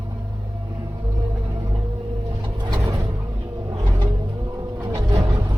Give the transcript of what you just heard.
(no speech)